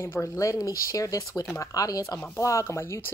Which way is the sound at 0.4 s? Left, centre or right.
Left.